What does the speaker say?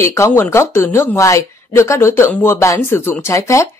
Có nguồn gốc từ nước ngoài, được các đối tượng mua bán sử dụng trái phép.